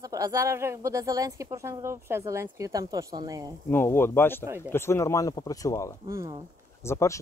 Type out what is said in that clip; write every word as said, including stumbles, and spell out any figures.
А зараз вже як буде Зеленський, Порошенко, то взагалі Зеленський там точно не. Ну от, бачите, пройде. Тобто ви нормально попрацювали. Ну. За перший.